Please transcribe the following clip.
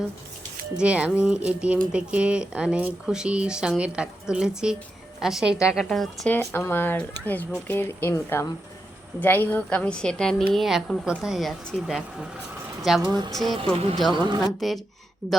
যে আমি এটিএম থেকে মানে খুশির সঙ্গে টাকা তুলেছি, আর সেই টাকাটা হচ্ছে আমার ফেসবুকের ইনকাম। যাই হোক, আমি সেটা নিয়ে এখন কোথায় যাচ্ছি দেখো। যাব হচ্ছে প্রভু জগন্নাথের।